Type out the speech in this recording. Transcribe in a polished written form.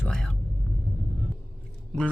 좋아요.